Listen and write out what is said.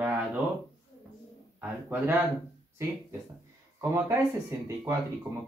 Al cuadrado, ¿sí? Ya está. Como acá es 64 y como